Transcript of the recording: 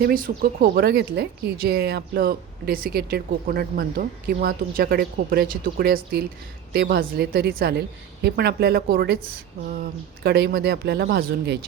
हे मी सुकं खोबरं घेतलं आहे की जे आपलं डेसिकेटेड कोकोनट म्हणतो, किंवा तुमच्याकडे खोबऱ्याचे तुकडे असतील ते भाजले तरी चालेल. हे पण आपल्याला कोरडेच कढईमध्ये आपल्याला भाजून घ्यायचे.